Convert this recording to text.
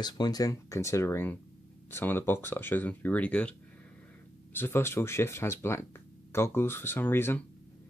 Disappointing, considering some of the box art shows them to be really good. So first of all, Shift has black goggles for some reason.